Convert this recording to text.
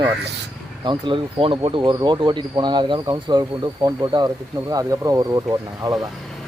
வரல. கவுன்சிலருக்கு ஃபோனை போட்டு ஒரு ரோட்டு ஓட்டிட்டு போனாங்க. அதுக்கப்புறம் கவுன்சிலருக்கு போட்டு ஃபோன் போட்டு அவரை திட்டின பிறகு அதுக்கப்புறம் ஒரு ரோட்டு ஓட்டினாங்க, அவ்வளோதான்.